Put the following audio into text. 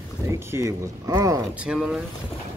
That kid was on, Timberland.